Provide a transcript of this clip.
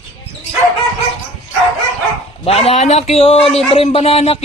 Banana Q, libreng banana.